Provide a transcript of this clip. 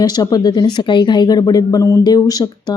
अशा पद्धतीने सकाळी घाई गडबडीत बनवून देऊ शकता.